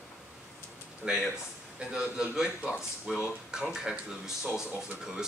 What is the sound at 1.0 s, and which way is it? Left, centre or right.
Speech, centre.